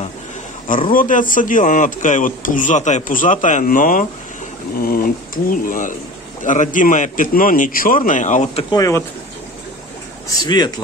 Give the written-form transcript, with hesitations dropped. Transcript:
Роды отсадила, она такая вот пузатая-пузатая, но родимое пятно не черное, а вот такое вот светлое.